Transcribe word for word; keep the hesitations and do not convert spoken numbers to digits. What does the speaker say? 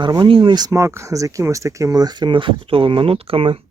Гармонійний смак з якимись такими легкими фруктовими нотками.